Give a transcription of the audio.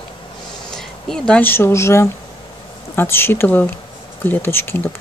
И дальше уже отсчитываю клеточки.